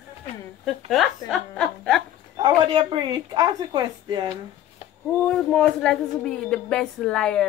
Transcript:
How would you break? Ask a question. Who is most likely to be the best liar?